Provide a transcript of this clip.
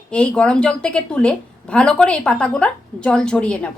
এই গরম জল থেকে তুলে ভালো করে এই পাতাগুলোর জল ঝরিয়ে নেব।